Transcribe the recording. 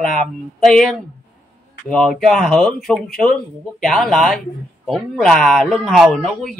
Làm tiên rồi cho hưởng sung sướng cũng trở lại, cũng là luân hồi nó quý.